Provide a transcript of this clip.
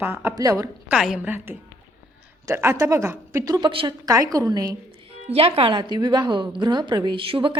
आपल्यावर कायम राहते. तर आता बघा, पितृपक्षात काय करू नये. या काळात विवाह, गृहप्रवेश, शुभ.